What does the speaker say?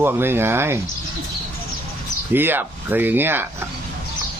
วงได้ไง เพียบอะไรอย่างเงี้ย